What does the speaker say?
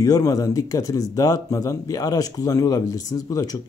Yormadan, dikkatinizi dağıtmadan bir araç kullanıyor olabilirsiniz. Bu da çok